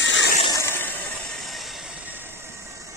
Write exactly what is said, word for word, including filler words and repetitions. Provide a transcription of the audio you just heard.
(no speech)